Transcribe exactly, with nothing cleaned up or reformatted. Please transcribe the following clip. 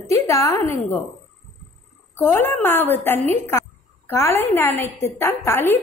தானுங்கோ. கோலமாவு தன்னில் காலை நனைத்துத்தான் தளிர்.